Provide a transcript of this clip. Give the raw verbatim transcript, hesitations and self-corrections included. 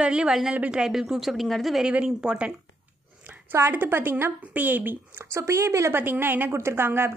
Vulnerable tribal groups அப்படிங்கிறது very very important. So அடுத்து பார்த்தீங்கன்னா பிஐபி. ஸோ பிஐபியில் பார்த்தீங்கன்னா என்ன கொடுத்துருக்காங்க?